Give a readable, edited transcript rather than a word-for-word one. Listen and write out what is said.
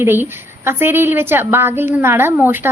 കസേരയിൽ വെച്ച ബാഗിൽ നിന്നാണ് മോഷ്ടാവ്.